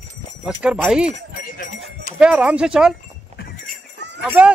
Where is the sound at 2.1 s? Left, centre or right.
Centre.